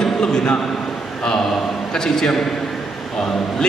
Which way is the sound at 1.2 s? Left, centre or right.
Centre.